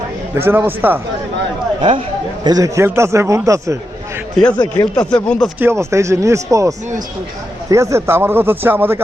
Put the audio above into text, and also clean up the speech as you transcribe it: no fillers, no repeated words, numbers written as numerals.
দেখছেন অবস্থা? হ্যাঁ, এই যে খেলতাছে বুনতাছে, ঠিক আছে, খেলতাছে বুনতাছে, কি অবস্থা? এই যে নিউ স্পোর্টস, ঠিক আছে। তো আমার কথা হচ্ছে আমাদের।